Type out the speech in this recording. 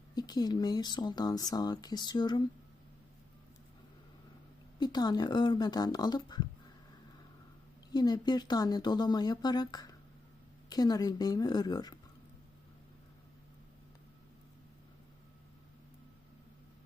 İki ilmeği soldan sağa kesiyorum. Bir tane örmeden alıp yine bir tane dolama yaparak kenar ilmeğimi örüyorum.